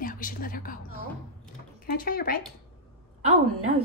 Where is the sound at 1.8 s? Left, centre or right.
Left.